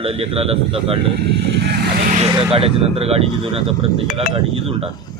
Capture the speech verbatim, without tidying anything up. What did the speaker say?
लेकराला सुद्धा काढलं आणि लेकरं काढल्याच्या नंतर गाडी विझवण्याचा प्रयत्न केला, गाडी विझवून टाकली.